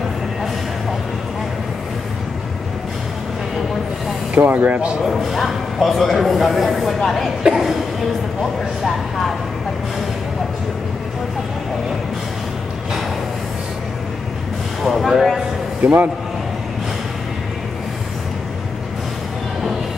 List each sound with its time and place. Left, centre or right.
4.4 s speech: right
5.0 s speech: centre
14.8 s speech: centre
15.8 s a man's voice: right